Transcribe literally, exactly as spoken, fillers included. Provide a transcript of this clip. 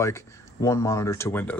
Like one monitor to Windows.